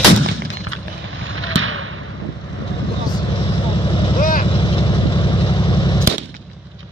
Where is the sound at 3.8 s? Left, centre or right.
Centre.